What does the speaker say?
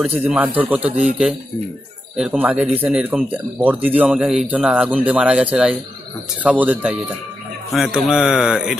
করেছি যে মারধর করতো দিদিকে, এরকম আগে রিসেন্ট এরকম বড় দিদিও আমাকে এই জন্য আগুন দিয়ে মারা গেছে গায়ে। সব ওদের দায়ী এটা। মানে তোমরা এটা।